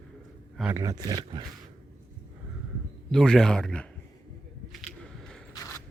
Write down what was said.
Гарна церква. Дуже гарна.